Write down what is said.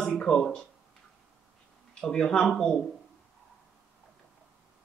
The cord of your armhole.